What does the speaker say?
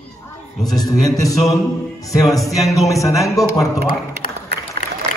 Los estudiantes son Sebastián Gómez Arango, cuarto A.